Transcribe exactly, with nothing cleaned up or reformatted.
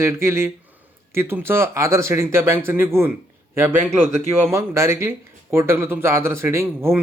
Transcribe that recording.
Select केली की तुमचं आधार सीडिंग त्या बँकचं निघून ह्या बँकला होतं किंवा मग डायरेक्टली कोटकला तुमचं आधार सीडिंग होऊन.